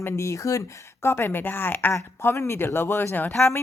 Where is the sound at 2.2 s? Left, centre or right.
Left.